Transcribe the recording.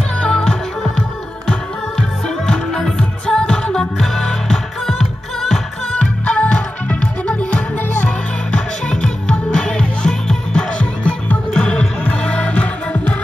손끝만 스쳐도 막 쿵쿵쿵쿵 내 맘이 흔들려. Shake it, shake it for me. Shake it, shake it for me.